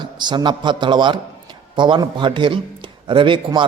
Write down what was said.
Sannappa Talawar, Pavan Patil, Ravikumar.